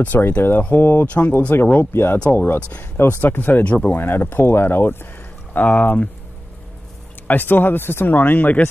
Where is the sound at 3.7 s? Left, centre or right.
Left.